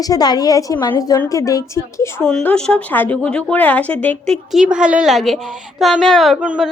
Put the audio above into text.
এসে দাঁড়িয়ে আছি, মানুষজনকে দেখছি, কি সুন্দর সব সাজুগুজু করে আসে, দেখতে কি ভালো লাগে। তো আমি আর অর্পণ।